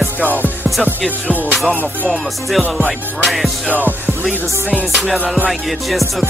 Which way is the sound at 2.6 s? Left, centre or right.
Left.